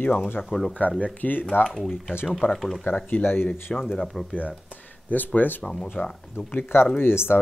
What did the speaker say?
Y vamos a colocarle aquí la ubicación para colocar aquí la dirección de la propiedad. Después vamos a duplicarlo y esta